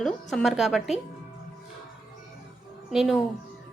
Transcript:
Summer కాబట్టి నేను.